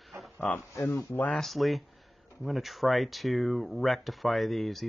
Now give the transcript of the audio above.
And lastly, I'm going to try to rectify these.